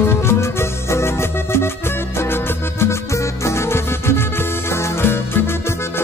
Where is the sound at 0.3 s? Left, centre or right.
Left.